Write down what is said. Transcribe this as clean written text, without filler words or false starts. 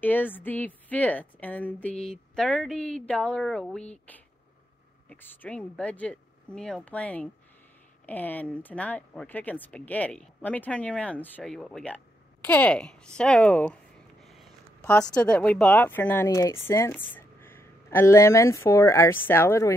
Is the 5th and the $30 a week extreme budget meal planning. And tonight we're cooking spaghetti. Let me turn you around and show you what we got. Okay, so pasta that we bought for 98 cents. A lemon for our salad. We